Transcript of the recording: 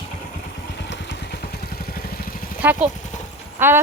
থাকো। আর।